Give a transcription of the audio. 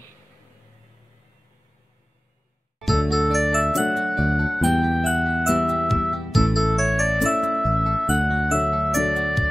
(no speech)